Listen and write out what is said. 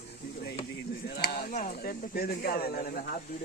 সেদিন কামাইলাম হাত।